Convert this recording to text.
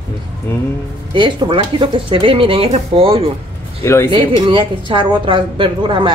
Esto blanquito que se ve, miren, es repollo. Y lo hicimos. Le tenía que echar otra verdura.